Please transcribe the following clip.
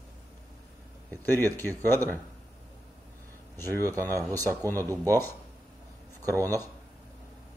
Это редкие кадры. Живет она высоко на дубах, в кронах.